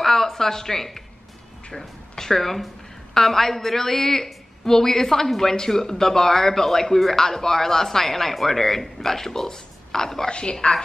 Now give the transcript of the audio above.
Out slash drink. True. True. I literally, well, it's not like we went to the bar, but like we were at a bar last night and I ordered vegetables at the bar. She